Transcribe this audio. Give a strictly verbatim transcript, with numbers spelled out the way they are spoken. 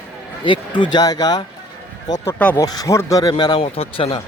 একটু জায়গা কতটা বছর ধরে মেরামত হচ্ছে না।